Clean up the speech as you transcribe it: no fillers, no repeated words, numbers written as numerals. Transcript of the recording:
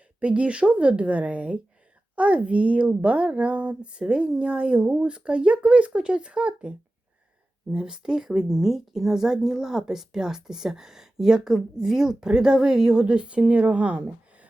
Підійшов до дверей, а віл, баран, свиня й гуска як вискочать з хати. Не встиг ведмідь і на задні лапи сп'ястися, як віл придавив його до стіни рогами.